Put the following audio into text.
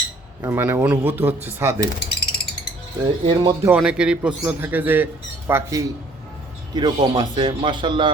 মানে অনুভূত হচ্ছে ছাদে। এর মধ্যে অনেকেরই প্রশ্ন থাকে যে পাখি কীরকম আছে। মাশাআল্লাহ।